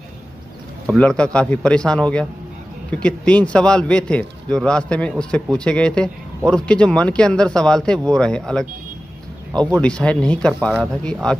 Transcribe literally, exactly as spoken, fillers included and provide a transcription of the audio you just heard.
अब लड़का काफ़ी परेशान हो गया, क्योंकि तीन सवाल वे थे जो रास्ते में उससे पूछे गए थे और उसके जो मन के अंदर सवाल थे वो रहे अलग। और वो डिसाइड नहीं कर पा रहा था कि।